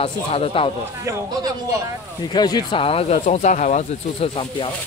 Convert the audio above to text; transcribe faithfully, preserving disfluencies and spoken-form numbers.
是查得到的。你可以去查那个中山海王子注册商标。